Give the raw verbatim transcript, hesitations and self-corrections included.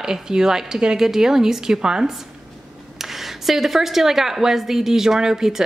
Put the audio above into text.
If you like to get a good deal and use coupons. So the first deal I got was the DiGiorno pizza.